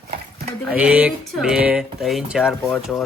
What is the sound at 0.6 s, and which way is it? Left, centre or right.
Speech, centre.